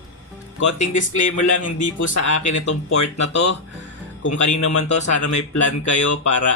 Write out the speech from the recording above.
Konting disclaimer lang, hindi po sa akin itong port na to. Kung kanino man to, sana may plan kayo para